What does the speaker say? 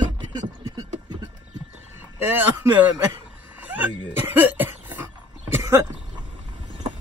Hell no, man. Sige.